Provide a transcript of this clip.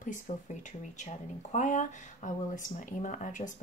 Please feel free to reach out and inquire. I will list my email address.